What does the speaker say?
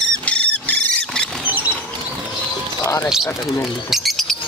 আর একটা ফিমেল।